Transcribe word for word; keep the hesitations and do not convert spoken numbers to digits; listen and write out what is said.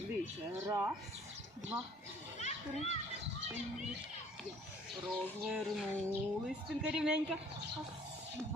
Дивіться. Раз, два, три, чотири, п'ять. Розвернулись. Спинка рівненька. Раз, два.